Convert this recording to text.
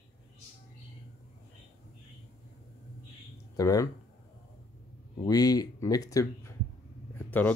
تمام، ونكتب التردد.